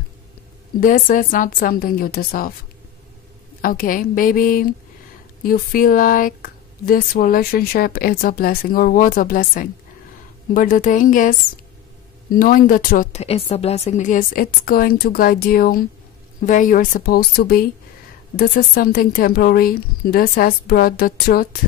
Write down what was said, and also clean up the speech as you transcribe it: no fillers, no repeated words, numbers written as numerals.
This is not something you deserve. Okay, maybe you feel like this relationship is a blessing or was a blessing. But the thing is, knowing the truth is a blessing because it's going to guide you where you're supposed to be. This is something temporary. This has brought the truth.